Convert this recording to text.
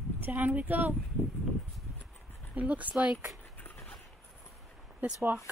Down we go. It looks like this walk.